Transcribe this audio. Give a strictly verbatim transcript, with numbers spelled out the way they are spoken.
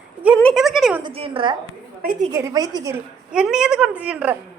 என்ன எதுக்கடி வந்துச்சுன்ற? பைத்தியக்காரி, பைத்தியக்காரி, என்ன எதுக்கு வந்துச்சுன்ற?